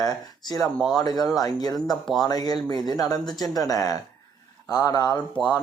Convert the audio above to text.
சில மாடுகள் அங்கிருந்த பானைகள் மீது நடந்து சென்றன. ஆனால் பானை.